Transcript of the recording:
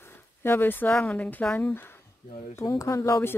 Ja, würde ich sagen, in den kleinen Bunkern, glaube ich,